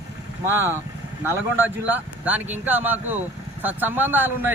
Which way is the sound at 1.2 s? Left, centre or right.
Centre.